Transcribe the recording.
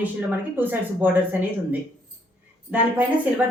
లో మనకి two sides borders అనేది ఉంది. దానిపైన సిల్వర్.